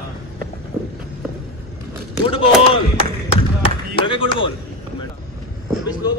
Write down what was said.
Good ball लगे, good ball.